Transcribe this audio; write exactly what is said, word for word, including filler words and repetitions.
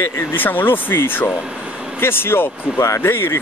Diciamo, l'ufficio che si occupa dei